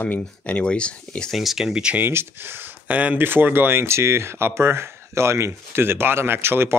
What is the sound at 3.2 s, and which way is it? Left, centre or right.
Speech, right.